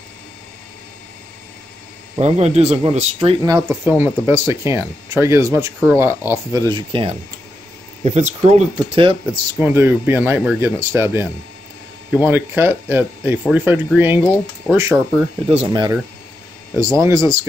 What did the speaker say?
What I'm going to do is I'm going to straighten out the filament the best I can. Try to get as much curl out off of it as you can. If it's curled at the tip, it's going to be a nightmare getting it stabbed in. You want to cut at a 45-degree angle or sharper, it doesn't matter. As long as it's